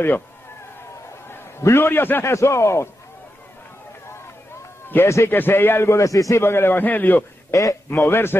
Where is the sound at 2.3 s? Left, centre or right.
Left.